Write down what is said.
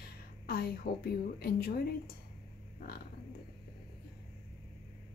I hope you enjoyed it. And.